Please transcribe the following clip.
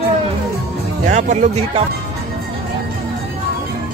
यहाँ पर लोग देखिए काफी।